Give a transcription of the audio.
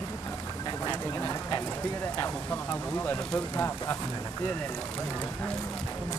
แต่ผมก็เอาหมูก่อนเพิ่มภาพอ่ะนี่เลย